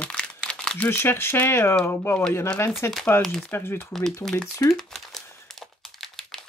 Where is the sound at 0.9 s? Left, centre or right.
Left.